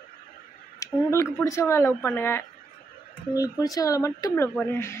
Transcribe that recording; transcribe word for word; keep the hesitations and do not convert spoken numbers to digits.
உங்களுக்கு பிடிச்சவங்கள லவ் பண்ணுங்கள், உங்களுக்கு பிடிச்சவங்கள மட்டும் லவ் பண்ணுங்கள்.